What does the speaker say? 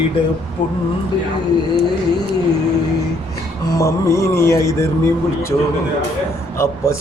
കിടപ്പുണ്ട്. മമ്മീനി ഐതറിനെയും വിളിച്ചോ. അപ്പ.